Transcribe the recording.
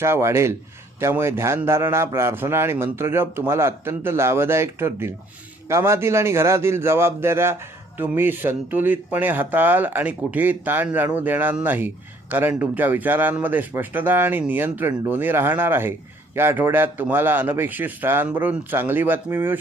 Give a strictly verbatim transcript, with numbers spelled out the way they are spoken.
वाढेल. त्यामुळे ध्यानधारणा, प्रार्थना आणि मंत्रजप तुम्हाला अत्यंत लाभदायक ठरतील. कामातील आणि घरातील जबाबदाऱ्या तुम्ही संतुलितपणे हाताळाल आणि कुठेही ताण जाणवू देणार नाही, कारण तुमच्या विचारांमध्ये स्पष्टता आणि नियंत्रण दोन्ही राहणार आहे. या आठवड्यात तुम्हाला अनपेक्षित स्थळांवरून चांगली बातमी मिळू.